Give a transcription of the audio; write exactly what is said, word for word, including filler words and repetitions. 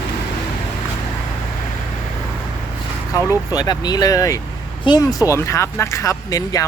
เข้ารูปสวยแบบนี้เลย หุ้มสวมทับนะครับ เน้นย้ำ